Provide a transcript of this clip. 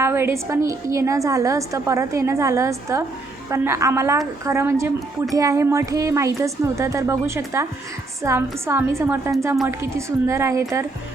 वेळेस पण येणं झालं असतं, परत येणं झालं असतं, पण आम्हाला खरं म्हणजे कुठे आहे मठ हे माहीतच नव्हतं. तर बघू शकता स्वामी समर्थांचा मठ किती सुंदर आहे. तर.